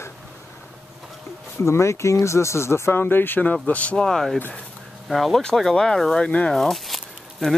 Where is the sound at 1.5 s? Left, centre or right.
Left.